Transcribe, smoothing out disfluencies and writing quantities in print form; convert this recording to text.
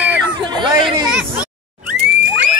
Ladies.